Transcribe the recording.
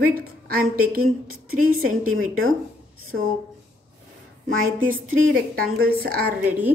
Width I am taking 3 centimeter. So my these three rectangles are ready.